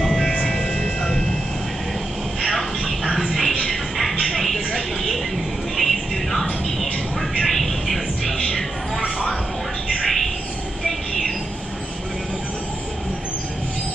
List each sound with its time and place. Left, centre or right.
0.3 s music: left
2.4 s music: centre
3.6 s a sound: centre
5.8 s music: centre
6.8 s a sound: centre
10.0 s bird: centre
10.9 s train: centre